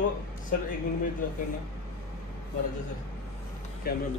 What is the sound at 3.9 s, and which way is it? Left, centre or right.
Speech, left.